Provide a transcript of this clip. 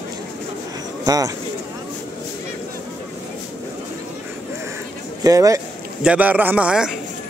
Ha. Okey, baik. Jabal Rahmah ya.